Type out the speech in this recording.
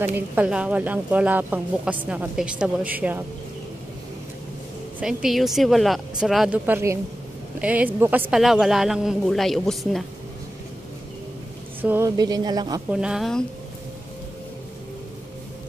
Ganun pala, wala pang bukas na vegetable shop. Sa NTUC wala, sarado pa rin. Eh, bukas pala, wala lang gulay, ubos na. So, bili na lang ako ng